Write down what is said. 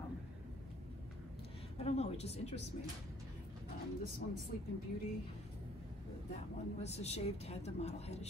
I don't know, it just interests me. This one, Sleeping Beauty. That one was a shaved head. The model had a